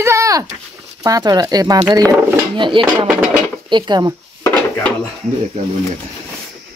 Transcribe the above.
पाँचवटा, ए पाँचवटा, यहाँ एक कामा, एक कामा। एक कामा।